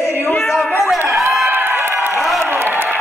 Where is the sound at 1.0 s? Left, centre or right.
Right.